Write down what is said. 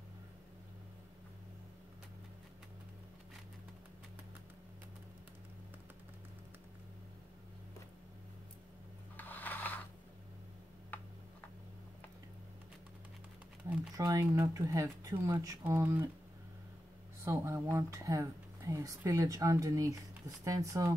I'm trying not to have too much on, so I won't have a spillage underneath the stencil.